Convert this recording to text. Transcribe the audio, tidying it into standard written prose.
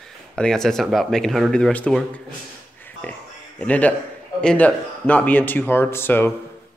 I think I said something about making Hunter do the rest of the work. It ended up not being too hard, so.